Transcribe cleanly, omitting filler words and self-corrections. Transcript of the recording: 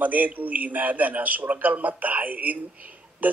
Uu yimaadana suuragal ma tahay in?